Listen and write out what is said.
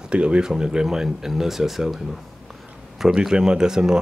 Take away from your grandma and nurse yourself. Probably grandma doesn't know.